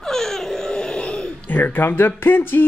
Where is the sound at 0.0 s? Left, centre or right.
Centre.